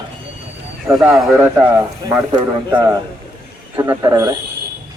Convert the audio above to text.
ಸದಾ ಹೋರಾಟ ಮಾಡ್ತಾ ಇರುವಂತ ಚುನ್ನಪ್ಪರವರೇ.